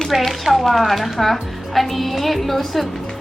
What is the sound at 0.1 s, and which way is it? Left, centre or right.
Speech, centre.